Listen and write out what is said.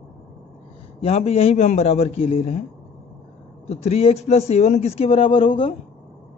यहाँ पे यहीं पे हम बराबर किए ले रहे हैं, तो 3x plus 7 किसके बराबर होगा?